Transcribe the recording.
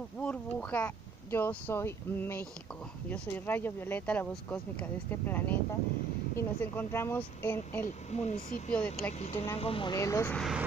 Burbuja Yo Soy México. Yo soy Rayo Violeta, la voz cósmica de este planeta, y nos encontramos en el municipio de Tlaquiltenango, Morelos.